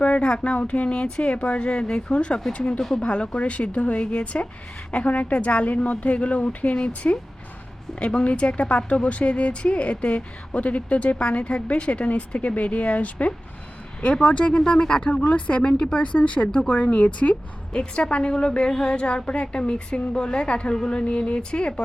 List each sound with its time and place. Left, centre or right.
0.0 s a woman's voice: left
17.7 s a woman's voice: left